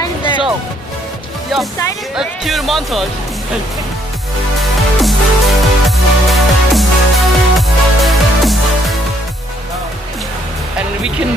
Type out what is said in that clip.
So, yeah, let's cue the montage. And we can